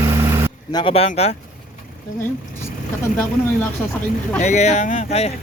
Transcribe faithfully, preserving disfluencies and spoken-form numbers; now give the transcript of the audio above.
Nakabahan ka? Kaya ngayon, katanda ko na ngayon ako sasakay nito. Eh kaya nga, kaya.